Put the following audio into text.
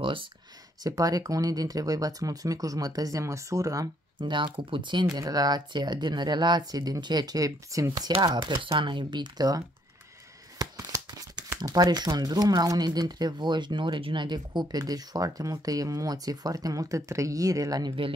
Se pare că unii dintre voi v-ați mulțumit cu jumătăți de măsură, da, cu puțin din relație, din ceea ce simțea persoana iubită. Apare și un drum la unii dintre voi, nu, Regina de Cupe, deci foarte multă emoție, foarte multă trăire la nivel.